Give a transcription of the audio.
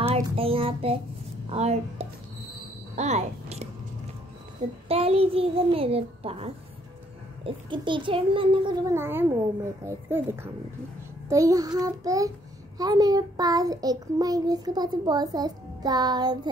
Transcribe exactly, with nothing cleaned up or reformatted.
Art है यहाँ पे, आर्ट आर्ट। तो पहली चीज़ है मेरे पास, इसके पीछे भी मैंने कुछ बनाया वो मैं इसको दिखाऊंगी। तो यहाँ पे है मेरे पास एक माइक, जिसके पास बहुत सारे स्टार्स।